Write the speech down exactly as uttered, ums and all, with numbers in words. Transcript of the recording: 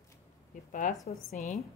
E passo assim.